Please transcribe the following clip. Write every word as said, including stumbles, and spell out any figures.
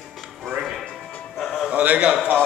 Bring it. Uh-uh. Oh, they got a pop.